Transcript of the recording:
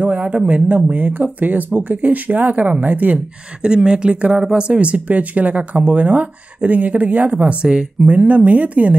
ඔයාට මෙන්න මේක Facebook එකේ ෂෙයා කරන්නයි තියෙන්නේ. ඉතින් මේ ක්ලික් කරාට පස්සේ විසිට් පේජ් කියලා එකක් හම්බ වෙනවා. ඉතින් ඒකට ගියාට පස්සේ මෙන්න මේ තියෙන